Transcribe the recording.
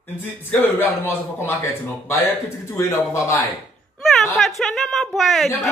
Nti sika bebree a mede ma wo sɛ fa kɔ market no, bayɛ ketekete wei na wokɔfa baeɛ. Mmerɛ mpatwɛ nneɛma boa yɛ.